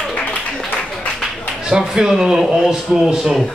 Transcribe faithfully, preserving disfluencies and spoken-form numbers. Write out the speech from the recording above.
So I'm feeling a little old school, so.